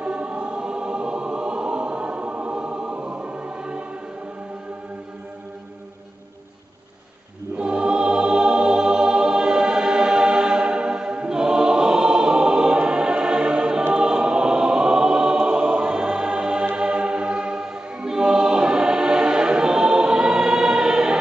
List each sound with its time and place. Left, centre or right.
0.0 s choir: right
7.5 s choir: centre